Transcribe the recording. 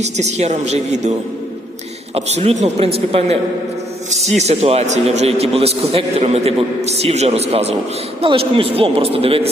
З хером вже відео. Абсолютно, в принципі, певне, всі ситуації, я вже, які були з колекторами, типу, всі вже розказував. Ну, але ж комусь влом просто дивитися.